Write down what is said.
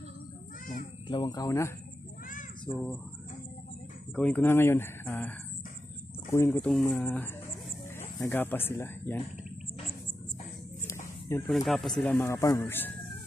Yan, dalawang kahon na. So gawin ko na ngayon, kukunin ko itong mga nagapas sila. Yan. Yan po nagapas sila mga farmers.